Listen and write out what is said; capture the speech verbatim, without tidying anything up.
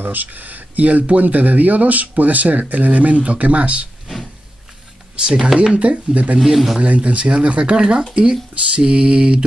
Y el puente de diodos puede ser el elemento que más se caliente dependiendo de la intensidad de recarga, y si